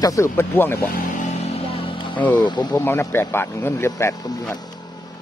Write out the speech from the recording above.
เจ้าซื้อเป็นพวงเนี่ยบ่ เออ ผมเอานะ 8 บาท เงินเหรียญ 8 ผมอยู่หั่น